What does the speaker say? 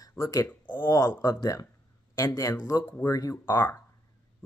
Look at all of them. And then look where you are.